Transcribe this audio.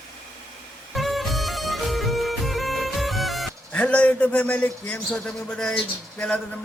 Hello YouTube family, કેમ છો તમે બધા? પહેલાં તો તમને